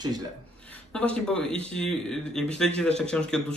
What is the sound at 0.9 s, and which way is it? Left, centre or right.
A man's voice, centre.